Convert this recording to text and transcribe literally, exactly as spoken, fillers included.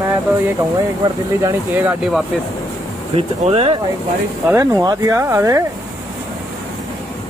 मैं तो ये कहूँगा एक बार दिल्ली जानी चाहिए गाड़ी वापस। फिर अरे अरे नुहा दिया, अरे।